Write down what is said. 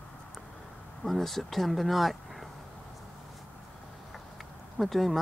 On a September night. Not doing much.